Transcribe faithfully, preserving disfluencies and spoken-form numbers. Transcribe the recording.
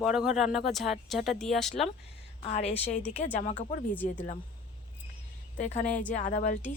বড় ঘর রান্নাঘর ঝাড় ঝাঁটা দিয়ে আসলাম, আর এসে এইদিকে জামা কাপড় ভিজিয়ে দিলাম। তো এখানে এই যে আধা বালতি।